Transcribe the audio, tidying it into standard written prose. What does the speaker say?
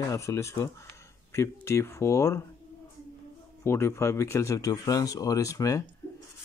आप सब इसको 54 45 भी खेल सकते हो फ्रेंड्स। और इसमें।